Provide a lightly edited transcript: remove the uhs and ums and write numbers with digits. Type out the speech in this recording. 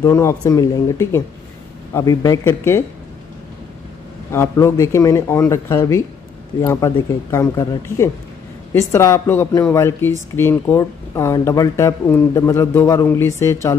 दोनों ऑप्शन मिल जाएंगे, ठीक है। अभी बैक करके आप लोग देखिए मैंने ऑन रखा है अभी, तो यहाँ पर देखिए काम कर रहा है, ठीक है। इस तरह आप लोग अपने मोबाइल की स्क्रीन को डबल टैप मतलब दो बार उंगली से चालू।